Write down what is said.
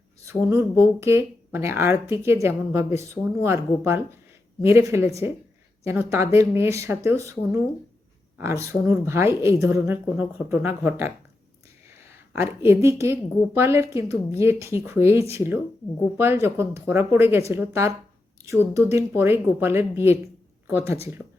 সোনুর বউকে মানে আরতিকে যেমনভাবে সোনু আর গোপাল মেরে ফেলেছে, যেন তাদের মেয়ের সাথেও সোনু আর সোনুর ভাই এই ধরনের কোনো ঘটনা ঘটাক। আর এদিকে গোপালের কিন্তু বিয়ে ঠিক হয়েই ছিল। গোপাল যখন ধরা পড়ে গেছিলো তার 14 দিন পরেই গোপালের বিয়ের কথা ছিল।